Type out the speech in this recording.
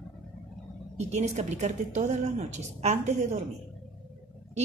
Y tienes que aplicarte todas las noches antes de dormir.